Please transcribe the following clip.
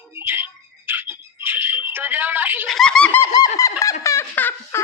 तुझ्या मायला.